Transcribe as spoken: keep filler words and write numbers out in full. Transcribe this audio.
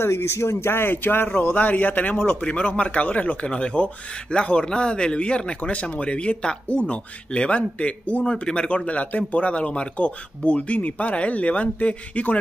División ya echó a rodar y ya tenemos los primeros marcadores, los que nos dejó la jornada del viernes con ese Amorebieta uno, Levante uno. El primer gol de la temporada lo marcó Bouldini para el Levante y con el